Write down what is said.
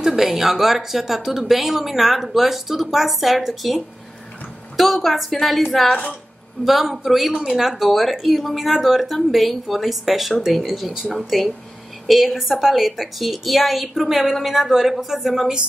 Muito bem, agora que já tá tudo bem iluminado, blush, tudo quase certo aqui, tudo quase finalizado, vamos pro iluminador. E iluminador também vou na Special Day, né, gente? Não tem erro essa paleta aqui. E aí, pro meu iluminador, eu vou fazer uma mistura.